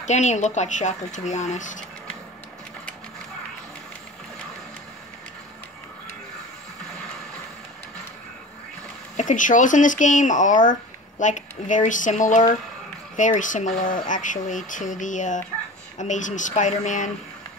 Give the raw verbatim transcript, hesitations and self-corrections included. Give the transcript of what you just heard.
Don't even look like Shocker, to be honest. The controls in this game are, like, very similar. Very similar, actually, to the uh, Amazing Spider-Man.